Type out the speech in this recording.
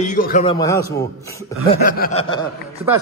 You got to come round my house more. Sebastian.